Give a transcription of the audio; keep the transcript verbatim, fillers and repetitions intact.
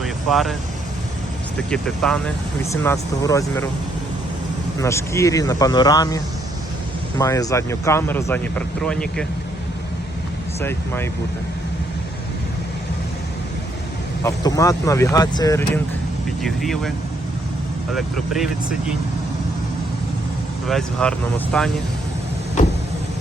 Фари, ось такі титани вісімнадцятого розміру. На шкірі, на панорамі. Має задню камеру, задні парктроніки. Все як має бути. Автомат, навігація R-Link, підігріви, електропривід сидінь. Весь в гарному стані.